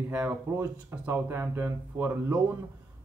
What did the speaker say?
Have approached Southampton for a loan.